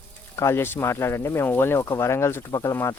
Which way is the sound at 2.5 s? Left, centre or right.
Left.